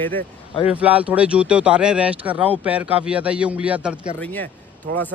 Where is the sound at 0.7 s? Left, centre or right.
Centre.